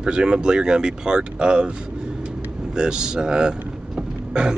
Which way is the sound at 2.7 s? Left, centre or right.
Centre.